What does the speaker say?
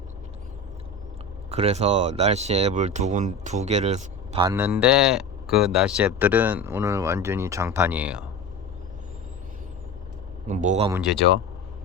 그래서 날씨 앱을 두 개를 봤는데 그 날씨 앱들은 오늘 완전히 장판이에요. 뭐가 문제죠?